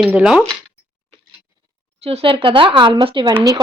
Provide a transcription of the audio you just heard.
ఇందులో. చూసారు కదా, ఆల్మోస్ట్ ఇవన్నీ.